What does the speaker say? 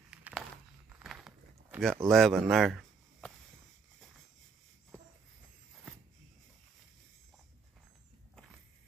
Got 11 there.